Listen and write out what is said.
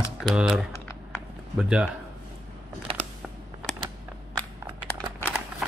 Masker bedah.